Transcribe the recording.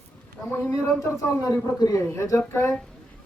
त्यामुळे ही निरंतर चालणारी प्रक्रिया आहे. ह्याच्यात काय?